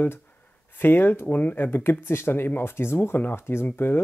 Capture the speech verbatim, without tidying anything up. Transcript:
fehlt und er begibt sich dann eben auf die Suche nach diesem Bild.